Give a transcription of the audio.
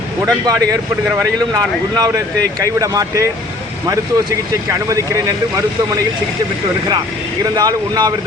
உடன்பாடு ஏற்படுகிற வரையிலும் நான் உண்ணாவிரதத்தை கைவிட மாட்டேன், மருத்துவ சிகிச்சைக்கு அனுமதிக்கிறேன் என்று மருத்துவமனையில் சிகிச்சை பெற்று வருகிறார். இருந்தாலும் உண்ணாவிரதம்.